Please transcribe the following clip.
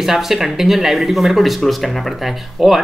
हिसाब से contingent liability को मेरे को डिस्क्लोज करना पड़ता है। और